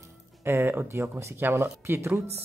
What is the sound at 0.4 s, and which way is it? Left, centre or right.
Speech, right.